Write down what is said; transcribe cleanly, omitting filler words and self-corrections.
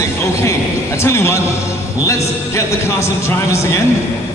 Okay, I tell you what, let's get the cars and drivers again.